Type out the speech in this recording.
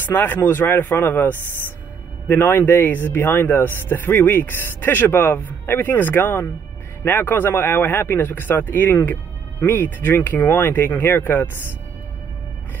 Nachmu is right in front of us. The 9 days is behind us. The 3 weeks, Tisha B'Av, everything is gone. Now comes our happiness. We can start eating meat, drinking wine, taking haircuts.